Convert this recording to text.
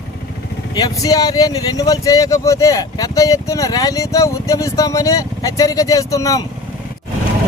ఎఫ్సిఆర్ఏని renewal చేయకపోతే పెద్ద ఎత్తున ర్యాలీతో ఉద్యమిస్తామని హెచ్చరిక చేస్తున్నాం.